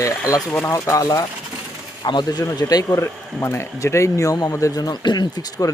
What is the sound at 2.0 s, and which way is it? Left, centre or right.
Speech, left.